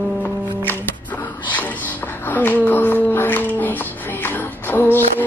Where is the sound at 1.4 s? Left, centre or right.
Left.